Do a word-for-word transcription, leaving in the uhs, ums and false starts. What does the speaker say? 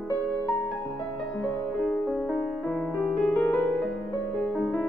(no speech)